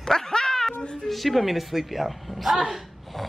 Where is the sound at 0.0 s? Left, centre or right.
Centre.